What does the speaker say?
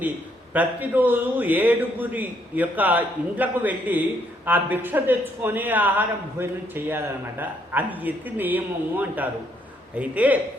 ప్రతిరోజు ఏడుగురి యొక్క ఇండ్లకు వెళ్ళి ఆ భిక్ష తెచ్చుకొని ఆహారం భోజనం చేయాలన్నమాట. అది యతి నియమము అంటారు. అయితే.